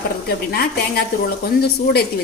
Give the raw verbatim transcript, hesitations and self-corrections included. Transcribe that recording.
சாப்பிட்றதுக்கு அப்படின்னா தேங்காய் துருவலை கொஞ்சம் சூடேற்றி.